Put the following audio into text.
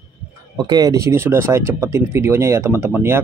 Oke, di sini sudah saya cepetin videonya ya teman-teman ya.